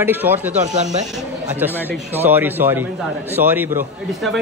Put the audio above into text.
Shorts लेते हो अरसलान भाई। अच्छा sorry sorry sorry bro.